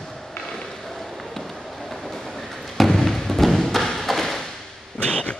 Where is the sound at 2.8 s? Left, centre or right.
Centre.